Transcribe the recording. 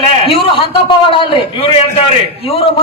ಇವ್ರು ಅಂತ ಪವಾಡ ಅಲ್ರಿ. ಇವ್ರು ಎಂತವ್ರಿ? ಇವ್ರು.